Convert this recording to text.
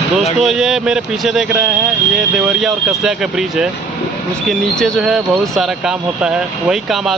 दोस्तों ये मेरे पीछे देख रहे हैं, ये देवरिया और कसया का ब्रिज है। उसके नीचे जो है बहुत सारा काम होता है, वही काम आज।